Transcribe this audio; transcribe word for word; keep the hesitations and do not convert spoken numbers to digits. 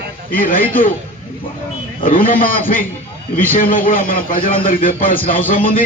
ఈ రైతు రుణమాఫీ విషయంలో కూడా మనం ప్రజలందరికీ చెప్పాల్సిన అవసరం ఉంది.